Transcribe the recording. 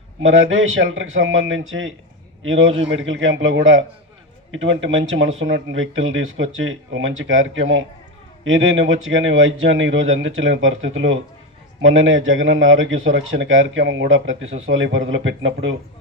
మరి అదే షెల్టర్కి సంబంధించి ఈరోజు మెడికల్ క్యాంప్లో కూడా ఇటువంటి మంచి మనసున్నటువంటి వ్యక్తులను తీసుకొచ్చి ఒక మంచి కార్యక్రమం ఏదైనా ఇవ్వచ్చు, కానీ వైద్యాన్ని ఈరోజు అందించలేని పరిస్థితులు. మొన్ననే జగనన్న ఆరోగ్య సురక్షణ కార్యక్రమం కూడా ప్రతి సచివాలయ పరిధిలో పెట్టినప్పుడు.